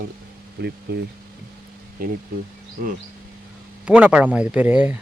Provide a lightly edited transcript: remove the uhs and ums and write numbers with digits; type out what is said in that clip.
புளிப்பு, இனிப்பு. பூனை பழமா இது பேர்?